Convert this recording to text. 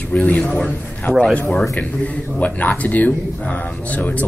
Really important how things work and what not to do. So it's a